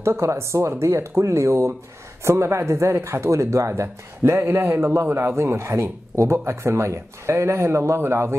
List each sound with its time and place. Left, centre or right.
0.0 s speech: right